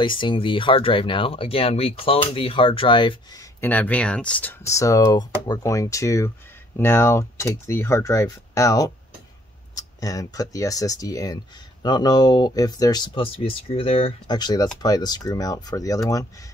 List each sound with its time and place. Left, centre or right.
0.0 s speech: left